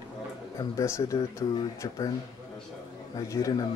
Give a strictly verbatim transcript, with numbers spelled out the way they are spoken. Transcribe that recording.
Ambassador to Japan, Nigerian.